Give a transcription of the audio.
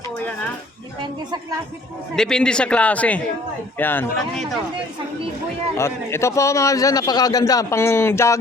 Depende sa klase po, sir. Depende sa klase. Yan. Maganda, 1,000 yan. At ito po mga kabisnes, napakaganda pang.